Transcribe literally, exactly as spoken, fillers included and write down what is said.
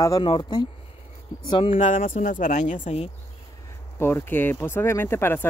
Lado norte. Son nada más unas barañas ahí. Porque pues obviamente para saber.